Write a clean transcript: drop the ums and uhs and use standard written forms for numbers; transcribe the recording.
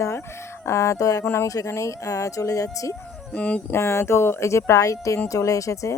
হয়। তো এখন আমি সেখানেই চলে যাচ্ছি। তো এই যে প্রায় ট্রেন চলে এসেছে।